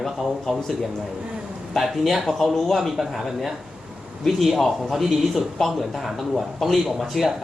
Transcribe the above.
ว่าเขารู้สึกยังไง แต่ทีเนี้ยพอเขารู้ว่ามีปัญหาแบบเนี้ย วิธีออกของเขาที่ดีที่สุดก็เหมือนทหารตำรวจต้องรีบออกมาเชือด